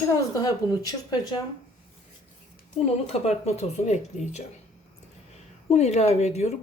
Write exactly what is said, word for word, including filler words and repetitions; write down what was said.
Biraz daha bunu çırpacağım. Ununu kabartma tozunu ekleyeceğim. Un ilave ediyorum.